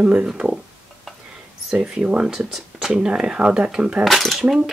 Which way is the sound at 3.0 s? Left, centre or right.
Centre.